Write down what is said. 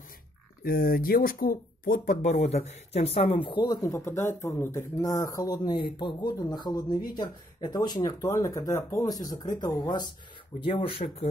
Девушку под подбородок, тем самым холод не попадает вовнутрь. На холодную погоду, на холодный ветер это очень актуально, когда полностью закрыто у вас, у девушек,